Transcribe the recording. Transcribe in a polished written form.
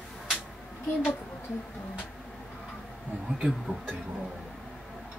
게임밖에 못하겠다. 어, 한 게임밖에 못해 이거.